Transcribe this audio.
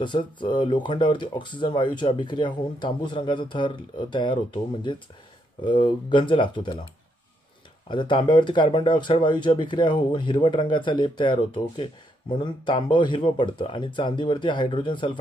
तसंच लोखंडावरती ऑक्सिजन वायूची अभिक्रिया होऊन तांबूस रंगाचा थर तयार होतो, म्हणजेच गंज लागतो त्याला. आता तांब्यावरती कार्बन डायऑक्साईड वायूची अभिक्रिया होऊन हिरवट रंगाचा लेप तयार होतो. ओके, म्हणून तांबं हिरवं पडतं. आणि चांदीवरती हायड्रोजन सल्फाईड.